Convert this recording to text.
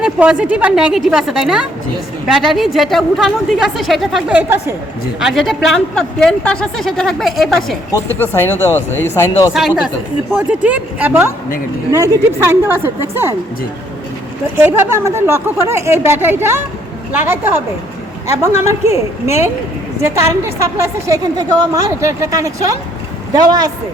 Positive আর negative আছে, তাই না? ব্যাটারি যেটা উঠানোর দিকে আছে সেটা থাকবে এই পাশে, আর যেটা প্লেন পাশ আছে সেটা থাকবে এই পাশে। প্রত্যেকটা সাইনও দেওয়া আছে, এই সাইন দেওয়া আছে। সাইন দেওয়া আছে, পজিটিভ এবং নেগেটিভ সাইন দেওয়া আছে, দেখছেন? জি। তো এইভাবে আমাদের লক্ষ্য করে এই ব্যাটারিটা লাগাইতে হবে এবং আমার কি মেইন যে কারেন্টের সাপ্লাই আছে সেখান থেকেও আমার এটা একটা কানেকশন দেওয়া আছে।